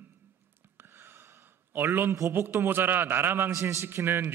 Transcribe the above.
언론 보복도 모자라 나라 망신시키는.